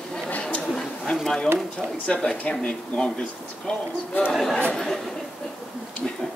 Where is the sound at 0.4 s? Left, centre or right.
Left.